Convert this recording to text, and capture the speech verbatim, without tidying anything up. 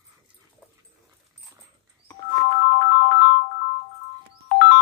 (no speech)